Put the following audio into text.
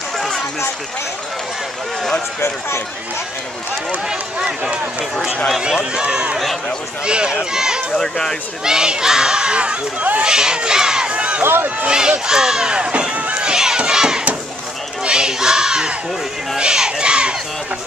Just missed it. Much better kick. It was shorter. And the first guy plugged it. That was not a bad one. The other guys didn't run for it. 46 yards. All right, let's go now. Remind everybody that the fourth quarter tonight happening beside the